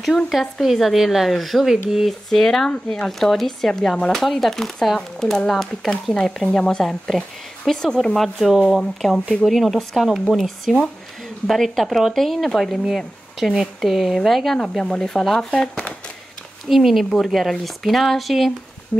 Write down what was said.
Giunte a spesa del giovedì sera al Todis abbiamo la solita pizza, quella là piccantina che prendiamo sempre, questo formaggio che è un pecorino toscano buonissimo, barretta protein, poi le mie cenette vegan, abbiamo le falafel, i mini burger agli spinaci,